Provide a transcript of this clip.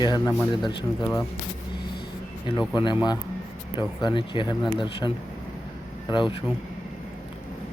ચેહરના મંદિરે દર્શન કરવા. એ લોકોને એમાં ટહુકાની ચેહરના દર્શન કરાવું છું.